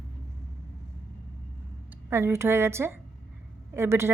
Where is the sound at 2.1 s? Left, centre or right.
Centre.